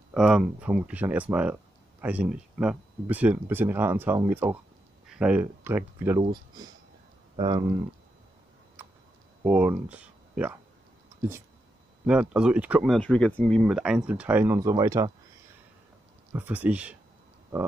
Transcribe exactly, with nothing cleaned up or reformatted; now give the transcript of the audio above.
Ähm, vermutlich dann erstmal, weiß ich nicht, ne? Ein bisschen, ein bisschen Ratenzahlung geht's auch schnell direkt wieder los. Ähm, und ja, ich, ne, also ich gucke mir natürlich jetzt irgendwie mit Einzelteilen und so weiter, was weiß ich,